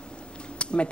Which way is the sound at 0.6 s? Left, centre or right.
Left.